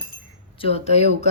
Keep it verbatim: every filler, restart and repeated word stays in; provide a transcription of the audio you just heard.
જો તો એવું.